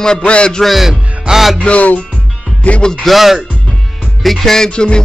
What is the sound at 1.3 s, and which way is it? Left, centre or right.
Speech, centre.